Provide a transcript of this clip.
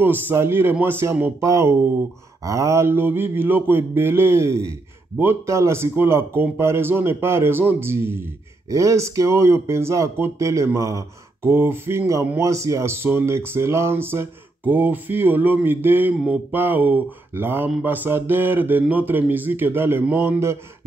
Kosalire mwasi ya Mopao, alobi biloko ebele. Botala sikoyo, la comparaison n'est pas raison di. Eske oyo mpenza akotelema kofinga mwasi ya Son Excellence Koffi Olomide Mopao, l'ambassadeur de notre musique dans le monde?